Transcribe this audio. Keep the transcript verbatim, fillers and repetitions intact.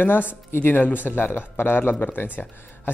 Y tiene las luces largas para dar la advertencia.